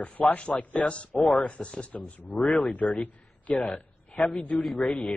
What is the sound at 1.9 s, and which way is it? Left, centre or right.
Speech, left.